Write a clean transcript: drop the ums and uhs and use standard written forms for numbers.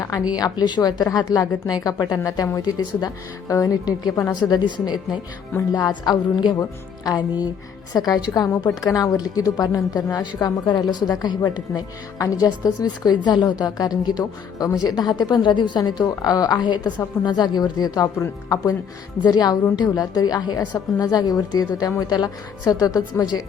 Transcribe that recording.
आणि आपल्याशिवाय तर हात लागत नाही कपाटांना, त्यामुळे तिथे सुद्धा नीटनेटकेपणासुद्धा दिसून येत नाही. म्हणलं आज आवरून घ्यावं आणि सकाळची कामं पटकन आवरली की दुपारनंतर ना अशी कामं करायला सुद्धा काही वाटत नाही. आणि जास्तच विस्कळीत झाला होता, कारण की तो म्हणजे 10 ते 15 दिवसांनी तो आहे तसा पुन्हा जागेवरती येतो. आपण आपण जरी आवरून ठेवला तरी आहे असा पुन्हा जागेवरती येतो. त्यामुळे त्याला सततच म्हणजे.